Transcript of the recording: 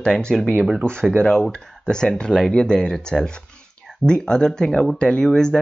Times you'll be able to figure out the central idea there itself. The other thing I would tell you is that